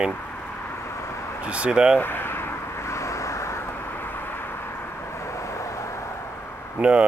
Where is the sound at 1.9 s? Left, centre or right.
Left.